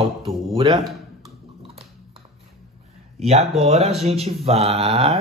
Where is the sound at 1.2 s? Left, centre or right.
Right.